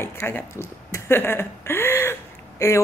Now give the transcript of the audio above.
Caga tudo. Eu